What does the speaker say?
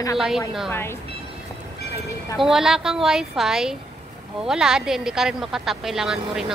Online na. Kung wala kang wifi, oh, wala din, hindi ka rin makatap. Kailangan mo rin ng